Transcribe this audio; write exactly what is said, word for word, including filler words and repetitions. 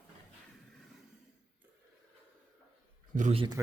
Другі двері.